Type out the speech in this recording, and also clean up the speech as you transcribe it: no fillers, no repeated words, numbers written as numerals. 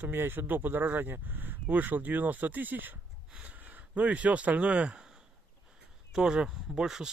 У меня еще до подорожания вышел 90 тысяч. Ну и все остальное тоже больше.